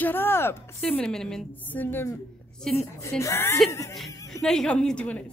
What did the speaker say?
Shut up. Cinnamon. Cinnamon. Now you got me doing it.